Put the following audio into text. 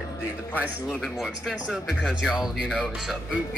The price is a little bit more expensive because y'all, you know, it's a boot.